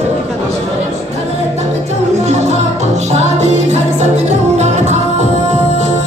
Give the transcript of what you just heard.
शादी घर सतरंगा था।